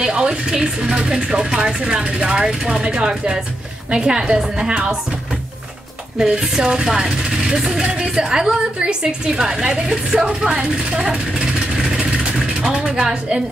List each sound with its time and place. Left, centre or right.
0.0 s a woman's voice: centre
6.1 s a woman's voice: centre
11.8 s a sound: centre